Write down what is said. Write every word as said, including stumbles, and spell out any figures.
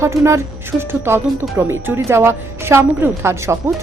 ঘটনার সুষ্ঠু তদন্তক্রমে চুরি যাওয়া সামগ্রী উদ্ধার সহ।